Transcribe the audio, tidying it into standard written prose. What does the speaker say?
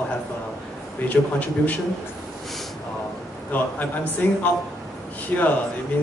Have a major contribution. No, I'm saying out here, it means.